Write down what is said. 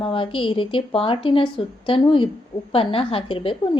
ಈ ರೀತಿ ಪಾಟಿನ ಸುತ್ತನೂ ಉಪ್ಪನ್ನು ಹಾಕಿರಬೇಕು.